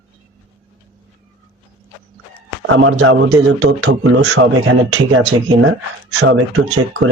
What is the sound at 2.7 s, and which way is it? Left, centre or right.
Speech, right.